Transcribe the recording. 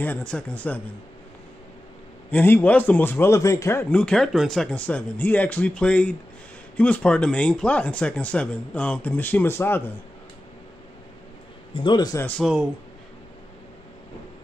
Had in Tekken 7. And he was the most relevant new character in Tekken 7. He actually played, he was part of the main plot in Tekken 7, the Mishima Saga. You notice that. So